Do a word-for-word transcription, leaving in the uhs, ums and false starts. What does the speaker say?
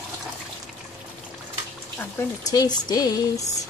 I'm going to taste this.